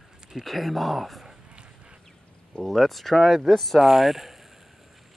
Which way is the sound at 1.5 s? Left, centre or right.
Right.